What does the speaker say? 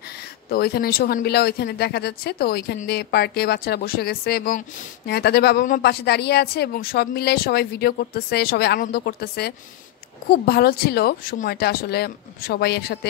তো ওইখানে সোহান বিলা ওইখানে দেখা যাচ্ছে। তো ওইখানে পার্কে বাচ্চারা বসে গেছে এবং তাদের বাবা মা পাশে দাঁড়িয়ে আছে এবং সব মিলে সবাই ভিডিও করতেছে, সবাই আনন্দ করতেছে। খুব ভালো ছিল সময়টা আসলে, সবাই একসাথে।